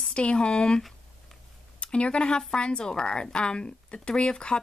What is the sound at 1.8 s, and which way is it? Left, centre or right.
Speech, left.